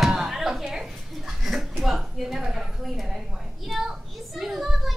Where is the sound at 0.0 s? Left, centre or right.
Centre.